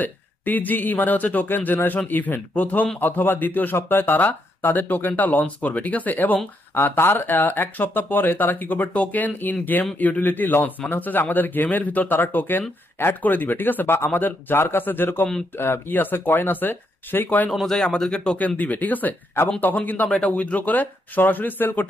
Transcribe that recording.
টিজিই মানে হচ্ছে token generation event. প্রথম অথবা দ্বিতীয় সপ্তাহে তারা তাদের টোকেনটা লঞ্চ করবে, ঠিক আছে? এবং তার এক সপ্তাহ পরে তারা কি করবে, token in game utility launch, মানে হচ্ছে যে আমাদের গেমের ভিতর তারা টোকেন অ্যাড করে দিবে, ঠিক আছে? বা আমাদের যার কাছে যেরকম ই আছে, কয়েন আছে, সেই কয়েন অনুযায়ী আমাদেরকে টোকেন দিবে, ঠিক আছে? এবং তখন কিন্তু আমরা এটা উইথড্র করে সরাসরি সেল করতে